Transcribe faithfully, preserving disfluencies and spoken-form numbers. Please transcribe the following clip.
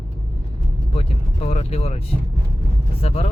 Потім поворот ліворуч заборонений.